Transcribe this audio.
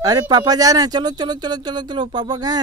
अरे पापा जा रहे हैं, चलो चलो चलो चलो चलो, पापा गए।